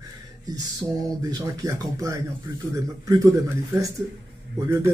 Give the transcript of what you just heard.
Ils sont des gens qui accompagnent plutôt des manifestes au lieu.